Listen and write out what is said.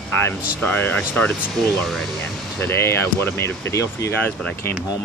I started school already, and today I would have made a video for you guys, but I came home.